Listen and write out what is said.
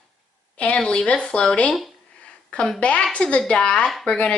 And leave it floating. Come back to the dot. We're going to